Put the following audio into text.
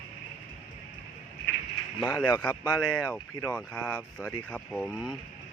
มาแล้วครับมาแล้วพี่น้องครับ สวัสดีครับผม